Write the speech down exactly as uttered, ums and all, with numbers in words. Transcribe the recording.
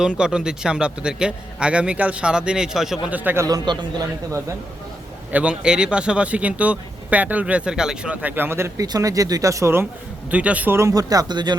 Loan cotton দিচ্ছি আমরা আপনাদেরকে। আগামীকাল সারাদিন এই ছয়শো পঞ্চাশ টাকা লোন কটনগুলো নিতে পারবেন এবং এরই পাশাপাশি কিন্তু প্যাটেল ড্রেসের কালেকশনও থাকবে। আমাদের পিছনে যে দুইটা শোরুম, দুইটা শোরুম ভর্তি আপনাদের জন্য।